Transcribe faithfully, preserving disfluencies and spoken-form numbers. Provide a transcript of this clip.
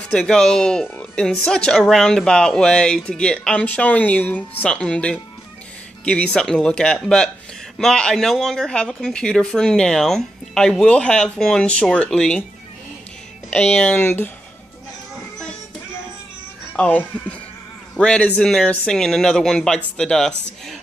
To go in such a roundabout way to get, I'm showing you something to give you something to look at, but my, I no longer have a computer for now. I will have one shortly. And oh, Red is in there singing Another One Bites the Dust.